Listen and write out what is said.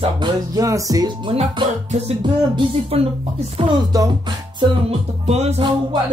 I was young, sis. When I first touched a gun, busy from the fucking slums, though. Tell 'em what the funds, ho, why.